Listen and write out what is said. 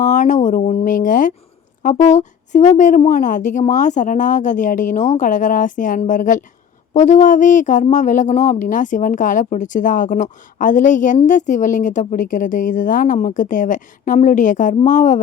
ஒரு உண்மைங்க. அப்போது சிவபெருமான் அதிகமாக சரணாகதி அடையணும் கடகராசி அன்பர்கள். பொதுவாகவே கர்மா விலகணும் அப்படின்னா சிவன் காலை பிடிச்சி தான் ஆகணும். அதில் எந்த சிவலிங்கத்தை பிடிக்கிறது, இதுதான் நமக்கு தேவை. நம்மளுடைய கர்மாவை.